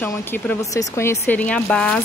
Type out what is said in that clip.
Então aqui para vocês conhecerem a base.